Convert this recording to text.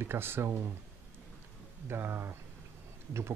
Aplicação de um pouco.